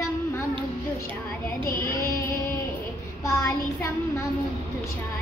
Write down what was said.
ಮುದ್ದು ಶಾರದೆ, ಪಾಲಿಸಮ್ಮ ಮುದ್ದು.